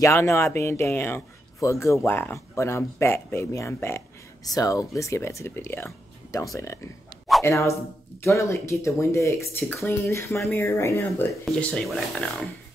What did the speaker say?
Y'all know I've been down for a good while, but I'm back, baby. I'm back. So let's get back to the video. Don't say nothing. And I was gonna get the Windex to clean my mirror right now, but just show you what I got on.